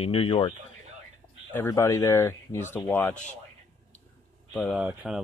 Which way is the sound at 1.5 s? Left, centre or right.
Centre.